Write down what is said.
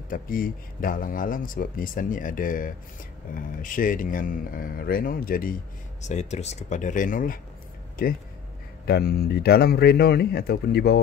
Tapi dah alang-alang sebab Nissan ni ada share dengan Renault, jadi saya terus kepada Renault lah. Okey. Dan di dalam Renault ni ataupun di bawah